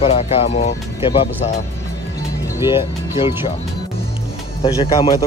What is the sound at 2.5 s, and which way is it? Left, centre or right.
Speech, centre.